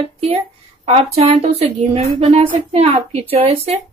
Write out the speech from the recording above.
लगती है। आप चाहें तो उसे घी में भी बना सकते हैं, आपकी चॉइस है।